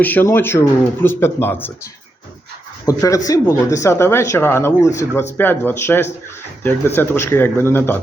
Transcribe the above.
Що ночі плюс 15. От перед цим було 10 вечора, а на вулиці 25-26, якби це трошки якби, ну, не так.